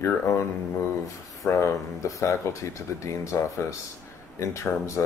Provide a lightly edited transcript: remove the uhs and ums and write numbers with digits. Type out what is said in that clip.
Your own move from the faculty to the dean's office in terms